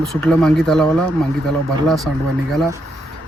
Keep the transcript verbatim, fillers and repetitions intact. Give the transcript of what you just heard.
सुटलं मांगी तलावाला, मांगी तलाव भरला, सांडवा निघाला.